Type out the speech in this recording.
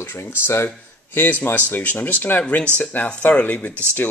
Drink. So here's my solution. I'm just going to rinse it now thoroughly with distilled